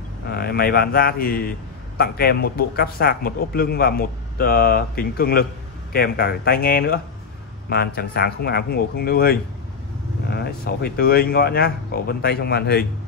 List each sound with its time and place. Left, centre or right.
0.3 s a man's voice: left